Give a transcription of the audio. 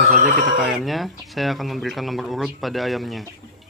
Langsung saja kita ke ayamnya, saya akan memberikan nomor urut pada ayamnya.